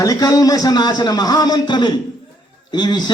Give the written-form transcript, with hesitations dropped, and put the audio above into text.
కలికల్మష నాశన మహామంత్రం ఇది. ఈ విషయం.